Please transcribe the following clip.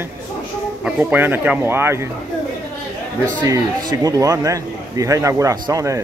Acompanhando aqui a moagem desse segundo ano, né? De reinauguração, né?